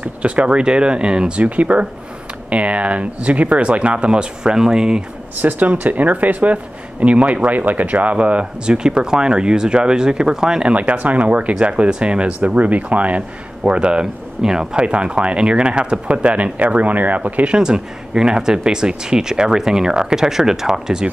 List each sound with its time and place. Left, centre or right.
0.0 s speech: right
5.7 s speech: right; by 10.7 s centre
10.7 s speech: right
17.5 s speech: centre